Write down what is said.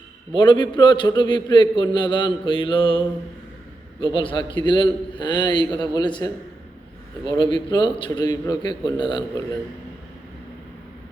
বড় বিপ্র ছোট বিপ্রে কন্যাদান করিল। গোপাল সাক্ষী দিলেন, হ্যাঁ এই কথা বলেছেন, বড় বিপ্র ছোট বিপ্রকে কন্যাদান করলেন।